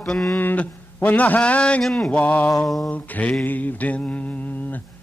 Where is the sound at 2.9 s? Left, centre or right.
Centre.